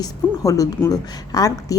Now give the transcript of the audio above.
Spoon হলুদ গুঁড়ো আর দিয়ে।